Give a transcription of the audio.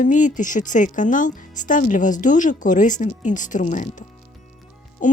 Розумієте, що цей канал став для вас дуже корисним інструментом. У